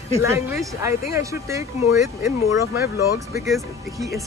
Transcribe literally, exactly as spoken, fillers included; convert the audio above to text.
Language, I think I should take Mohit in more of my vlogs because he is.